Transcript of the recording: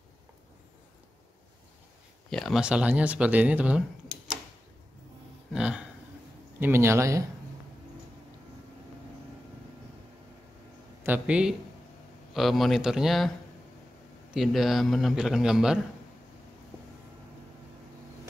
Ya, masalahnya seperti ini teman-teman. Nah, ini menyala ya. Tapi monitornya tidak menampilkan gambar.